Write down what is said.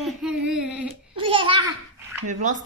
We've lost.